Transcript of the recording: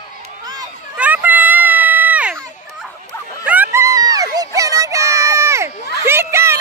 Topi! Topi! Sikit lagi! Sikit.